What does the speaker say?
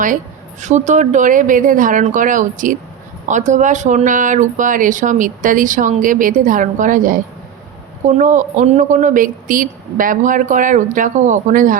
সুতোর ডোরে বেঁধে ধারণ করা উচিত, অথবা সোনা, রূপা, রেশম ইত্যাদির সঙ্গে বেঁধে ধারণ করা যায়। অন্য কোনো ব্যক্তির ব্যবহার করা রুদ্রাক্ষ কখনোই।